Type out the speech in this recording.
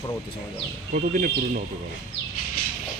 পরবর্তী সময় জানা যাবে। কতদিনের পুরনো হতে পারে?